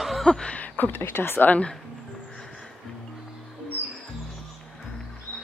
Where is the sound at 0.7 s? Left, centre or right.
Left.